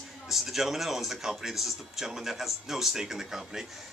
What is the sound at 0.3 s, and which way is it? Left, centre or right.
Speech, centre.